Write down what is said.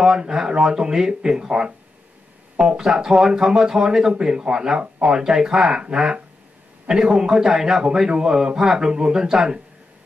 อนนะฮะรอนตรงนี้เปลี่ยนคอร์ด อกสะท้อนคำว่าท้อนนี่ต้องเปลี่ยนคอร์ดแล้วอ่อนใจข้านะฮะ อันนี้คงเข้าใจนะผมให้ดูภาพรวมๆสั้นๆ